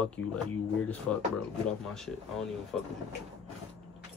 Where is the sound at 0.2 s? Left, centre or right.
Left.